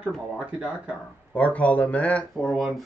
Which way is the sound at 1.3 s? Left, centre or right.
Centre.